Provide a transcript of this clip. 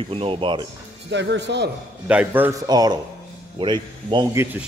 People know about it. It's Diverse Auto. Diverse Auto, where they won't get your.